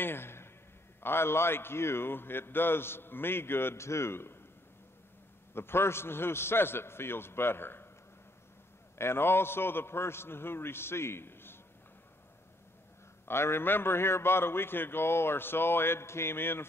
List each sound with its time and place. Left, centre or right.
0.0 s a sound: left
1.0 s a man's voice: left
5.5 s a man's voice: left
8.9 s a man's voice: left
13.2 s a man's voice: left